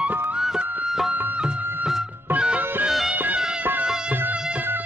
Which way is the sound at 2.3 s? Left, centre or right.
Right.